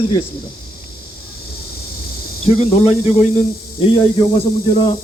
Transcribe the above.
드리겠습니다. 최근 논란이 되고 있는 AI 교과서 문제나.